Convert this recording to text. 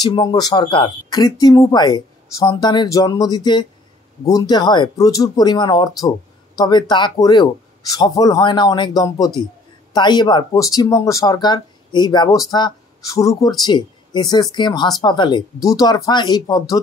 পশ্চিমবঙ্গ সরকার। কৃত্রিম উপায়ে সন্তানের জন্ম দিতে গুনতে হয় প্রচুর পরিমাণ অর্থ, তবে তা করেও সফল হয় না অনেক দম্পতি। তাই এবার পশ্চিমবঙ্গ সরকার এই ব্যবস্থা শুরু করছে এসএসকেএম হাসপাতালে। দুতরফা এই পদ্ধতি।